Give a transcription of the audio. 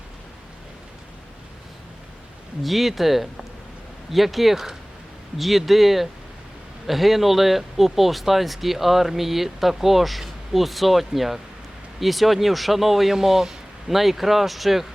Діти, яких діди гинули у повстанській армії, також у сотнях. І сьогодні вшановуємо найкращих.